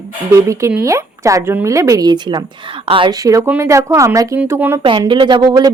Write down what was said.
বেবিকে নিয়ে চারজন মিলে বেরিয়েছিলাম। আর সেরকমই দেখো আমরা কিন্তু কোনো প্যান্ডেলে যাব বলে।